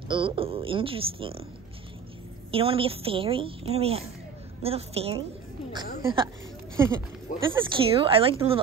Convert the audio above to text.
Ooh, interesting. You don't want to be a fairy? You want to be a little fairy? No. This is cute. I like the little